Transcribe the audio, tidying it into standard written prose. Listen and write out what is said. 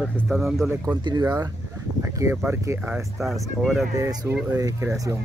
Que están dándole continuidad aquí en el parque a estas obras de su creación.